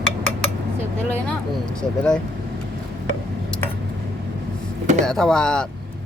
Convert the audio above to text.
เสิร์ฟได้เลยเนาะ เสิร์ฟไปเลย เนี่ยถ้าว่า